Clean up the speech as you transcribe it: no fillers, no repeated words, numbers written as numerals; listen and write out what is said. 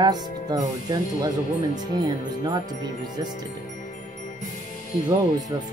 Grasp, though gentle as a woman's hand, was not to be resisted. He rose before.